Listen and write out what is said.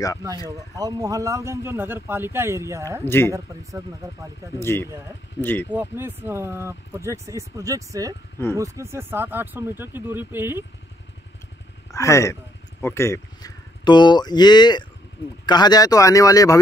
नहीं होगा। और मोहनलालगंज जो नगर पालिका एरिया है, नगर परिषद नगर पालिका जो एरिया है जी, वो अपने प्रोजेक्ट से, इस प्रोजेक्ट से मुश्किल से 700-800 मीटर की दूरी पे ही है। ओके, तो ये कहा जाए तो आने वाले भविष्य।